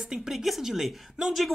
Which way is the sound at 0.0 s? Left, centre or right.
Centre.